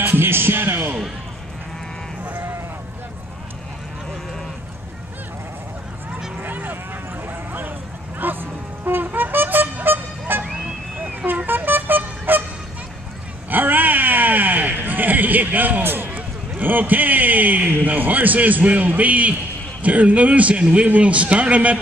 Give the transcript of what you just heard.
His shadow. All right, there you go. Okay, the horses will be turned loose and we will start them at